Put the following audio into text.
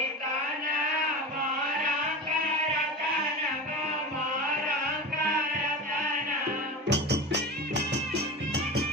(no speech)